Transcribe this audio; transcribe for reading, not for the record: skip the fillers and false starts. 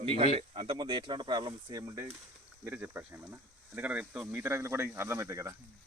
మీకంటే అంతకుముందు ఎట్లాంటి ప్రాబ్లమ్స్ ఏముంటే మీరే చెప్పారు ఏమన్నా, ఎందుకంటే రేపు మిగతా రైతులు కూడా అర్థమవుతాయి కదా.